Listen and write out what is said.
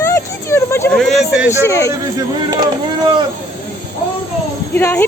Merak ediyorum acaba bu nasıl bir şey? Nefesi, buyurun buyurun. Hira.